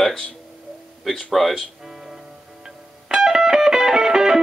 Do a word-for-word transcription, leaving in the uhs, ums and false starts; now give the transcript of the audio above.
X. Big surprise.